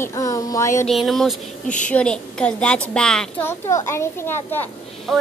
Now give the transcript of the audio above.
Wild animals, you shouldn't, because that's bad. Don't throw anything at the.